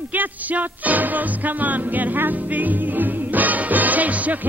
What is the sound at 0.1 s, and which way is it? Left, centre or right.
Music, right.